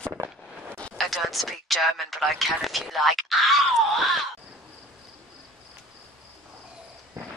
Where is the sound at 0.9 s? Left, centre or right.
Centre.